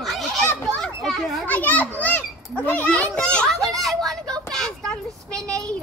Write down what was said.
Okay, I got lick. Okay, why would I want to go fast on the Spinator?